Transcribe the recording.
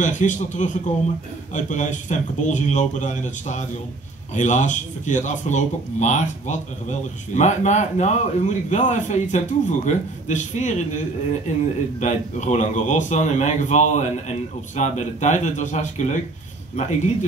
Ben gisteren teruggekomen uit Parijs, Femke Bol zien lopen daar in het stadion. Helaas, verkeerd afgelopen, maar wat een geweldige sfeer. Maar nou, moet ik wel even iets aan toevoegen. De sfeer bij Roland Garros dan, in mijn geval, en op straat bij de tijdrit was hartstikke leuk. Maar ik liep